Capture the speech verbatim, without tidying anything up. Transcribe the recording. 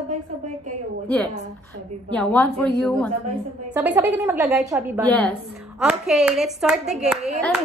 Sabay-sabay kayo. Yes. Isa, Chubby Bunny. Yeah, one for you, one for me. Sabay-sabay. Sabay-sabay kami maglagay, Chubby Bunny. Yes. Okay, let's start the game. And